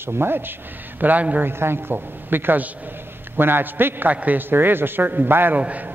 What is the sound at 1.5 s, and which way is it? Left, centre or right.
A woman's voice, right.